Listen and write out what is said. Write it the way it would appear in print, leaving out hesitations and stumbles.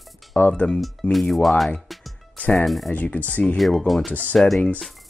of the MIUI 10. As you can see here, we'll go into settings.